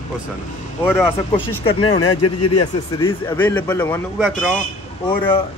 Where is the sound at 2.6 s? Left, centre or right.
Centre.